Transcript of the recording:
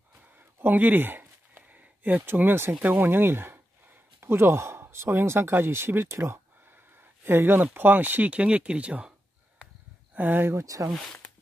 홍길이, 예, 중명생태공원 영일, 부조, 소형산까지 11km. 예, 이거는 포항시 경계길이죠. 아이고, 참.